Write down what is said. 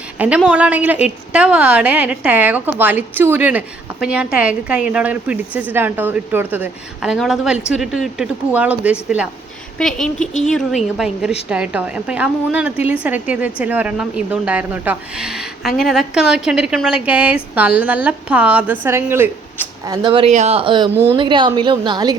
എന്റെ മോളാണെങ്കിൽ ഇട്ട പാടെ അതിന്റെ ടാഗൊക്കെ വലിച്ചൂരാണ്. അപ്പം ഞാൻ ടാഗ് കൈയ്യുടെ അവിടെ അങ്ങനെ പിടിച്ച് വെച്ചിട്ടാണ് കേട്ടോ ഇട്ട് കൊടുത്തത്. അല്ലെങ്കിൽ അവളത് വലിച്ചൂരിട്ട് ഇട്ടിട്ട് പോകാനുള്ള ഉദ്ദേശത്തില്ല. പിന്നെ എനിക്ക് ഈ ഒരു റിങ് ഭയങ്കര ഇഷ്ടമായി കേട്ടോ. അപ്പം ആ മൂന്നെണ്ണത്തിൽ സെലക്ട് ചെയ്ത് വെച്ചാൽ ഒരെണ്ണം ഇതുണ്ടായിരുന്നു കേട്ടോ. അങ്ങനെ അതൊക്കെ നോക്കിക്കൊണ്ടിരിക്കുമ്പോഴാണ് ഗൈസ് നല്ല നല്ല പാദസരങ്ങൾ, എന്താ പറയുക, 3 ഗ്രാമിലും 4